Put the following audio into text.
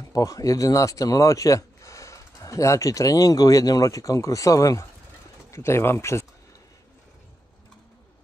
Po 11 locie, znaczy treningu, jednym locie konkursowym. Tutaj Wam przez.